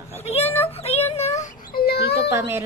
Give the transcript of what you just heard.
Ayun na! Ayun na! Hello! Dito pa meron.